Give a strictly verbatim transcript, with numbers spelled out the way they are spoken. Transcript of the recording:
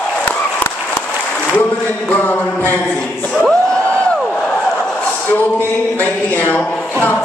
Woman in bra and panties. Stalking, making out, cut.